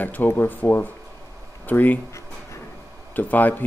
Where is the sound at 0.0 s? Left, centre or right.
Left.